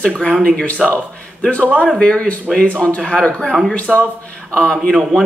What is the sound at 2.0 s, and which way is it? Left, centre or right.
Speech, left.